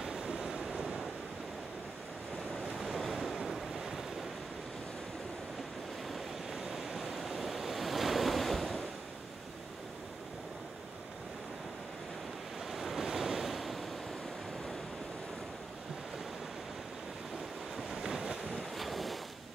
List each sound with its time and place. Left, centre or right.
0.0 s waves: centre
2.8 s waves: centre
6.0 s waves: centre
12.7 s waves: centre
18.0 s waves: centre
18.8 s waves: centre